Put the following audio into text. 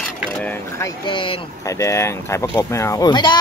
แดง ไข่แดง ไข่แดงไข่ประกบไม่เอา ไม่ได้